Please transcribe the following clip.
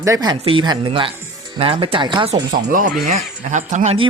ได้แผ่นฟรีแผ่นหนึ่งละนะไปจ่ายค่าส่ง2รอบอย่างเงี้ยนะครับทั้งที่